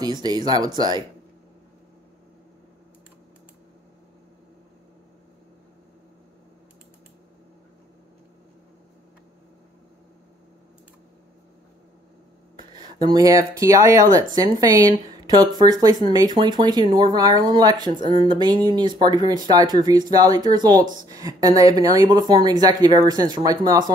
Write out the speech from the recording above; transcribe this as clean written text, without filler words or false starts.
these days, I would say. Then we have TIL that Sinn Féin took first place in the May 2022 Northern Ireland elections, and then the main Unionist Party pretty much died to refuse to validate the results, and they have been unable to form an executive ever since. From Michael Mouse.